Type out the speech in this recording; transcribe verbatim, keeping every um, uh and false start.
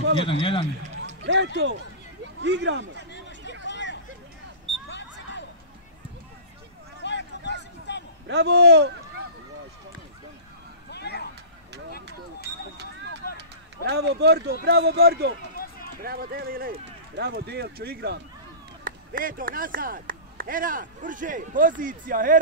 Jedan jedan. Leto! Igramo! Bravo! Bravo Bordo, bravo Bordo! Bravo Delile! Bravo Delčo, igram! Vedo, nazad! Hera, brže! Pozicija, Hera!